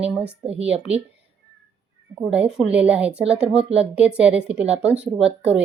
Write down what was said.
आणि मस्त ही आपली कुरडई फुललेली आहे. चला तर मग लगेच या रेसिपीला आपण सुरुवात करूया.